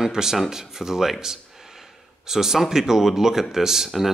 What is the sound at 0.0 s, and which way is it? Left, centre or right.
Speech, centre.